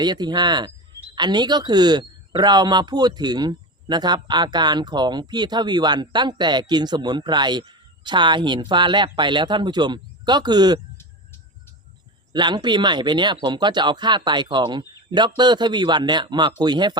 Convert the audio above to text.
ระยะที่ 5 อันนี้ก็คือเรามาพูดถึงนะครับอาการของพี่ทวีวันตั้งแต่กินสมุนไพรชาหินฟ้าแลบไปแล้วท่านผู้ชม ก็คือ หลังปีใหม่ไปเนี้ยผมก็จะเอาค่าไตของดรทวีวันเนี่ยมาคุยให้ฟัง